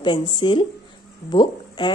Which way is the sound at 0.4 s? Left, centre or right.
Centre.